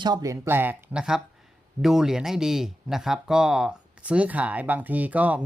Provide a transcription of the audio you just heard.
ชอบเหรียญแปลกนะครับ ดูเหรียญให้ดีนะครับ ก็ซื้อขายบางทีก็